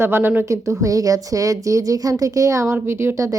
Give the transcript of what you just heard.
বানানো কিন্তু হয়ে গেছে। যে যেখান থেকে আমার ভিডিওটা।